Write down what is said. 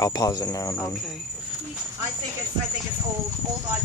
I'll pause it now and then. Okay. I think it's old.